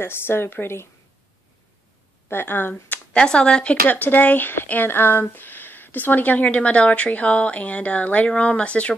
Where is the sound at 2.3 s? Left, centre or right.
Left.